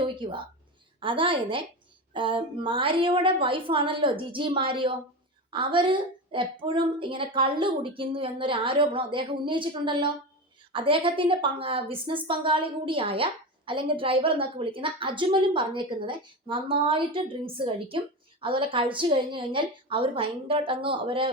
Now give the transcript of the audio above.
ചോദിക്കുക. അതായത് മാരിയോയുടെ വൈഫാണല്ലോ ജിജി മാരിയോ. അവർ എപ്പോഴും ഇങ്ങനെ കള്ള് കുടിക്കുന്നു എന്നൊരു ആരോപണം അദ്ദേഹം ഉന്നയിച്ചിട്ടുണ്ടല്ലോ. അദ്ദേഹത്തിന്റെ ബിസിനസ് പങ്കാളി കൂടിയായ അല്ലെങ്കിൽ ഡ്രൈവർ എന്നൊക്കെ വിളിക്കുന്ന അജ്മലും പറഞ്ഞേക്കുന്നത് നന്നായിട്ട് ഡ്രിങ്ക്സ് കഴിക്കും, അതുപോലെ കഴിച്ചു കഴിഞ്ഞു കഴിഞ്ഞാൽ അവർ ഭയങ്കരമായിട്ട് അങ്ങ് അവരെ.